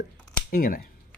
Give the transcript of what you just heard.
ഇങ്ങനെ.